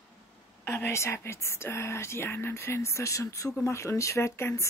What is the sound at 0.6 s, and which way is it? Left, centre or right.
Speech, left.